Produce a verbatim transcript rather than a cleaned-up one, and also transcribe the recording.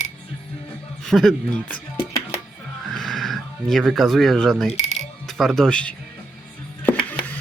Nic. Nie wykazuje żadnej twardości.